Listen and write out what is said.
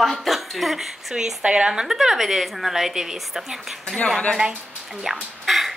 Fatto su Instagram, andatelo a vedere se non l'avete visto. Niente, andiamo, dai. Andiamo.